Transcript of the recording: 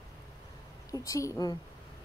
You're cheating.